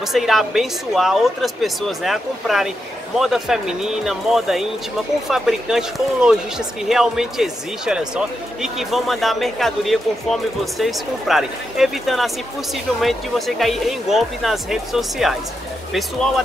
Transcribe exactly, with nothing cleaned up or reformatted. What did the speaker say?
Você irá abençoar outras pessoas, né, a comprarem moda feminina, moda íntima, com fabricantes, com lojistas que realmente existem, olha só, e que vão mandar mercadoria conforme vocês comprarem, evitando assim possivelmente de você cair em golpe nas redes sociais. Pessoal,